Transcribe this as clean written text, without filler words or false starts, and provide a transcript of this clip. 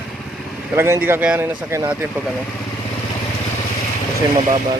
Talagang hindi kakayanin na sakyan natin pag ano. Kasi mababa.